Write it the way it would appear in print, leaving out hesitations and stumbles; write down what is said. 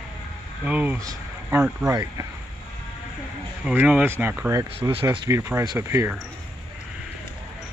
Those aren't right. So we know that's not correct, so this has to be the price up here.